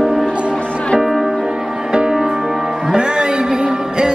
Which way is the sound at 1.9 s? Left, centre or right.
Centre.